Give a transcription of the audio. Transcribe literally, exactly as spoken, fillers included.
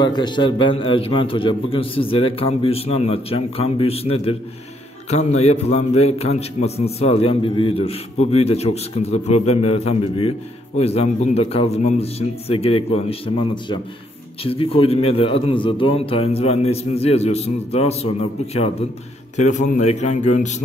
Arkadaşlar, ben Ercüment Hoca. Bugün sizlere kan büyüsünü anlatacağım. Kan büyüsü nedir? Kanla yapılan ve kan çıkmasını sağlayan bir büyüdür. Bu büyü de çok sıkıntılı, problem yaratan bir büyü. O yüzden bunu da kaldırmamız için size gerekli olan işlemi anlatacağım. Çizgi koyduğum yerde adınızı, doğum tarihinizi ve anne isminizi yazıyorsunuz. Daha sonra bu kağıdın telefonla ekran görüntüsünü